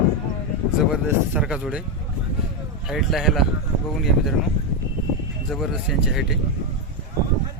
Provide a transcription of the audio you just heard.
जबरदस्त सारखा जोड आहे. हाईटला ह्याला बघून घ्या मित्रांनो, जबरदस्त यांची हाईट आहे.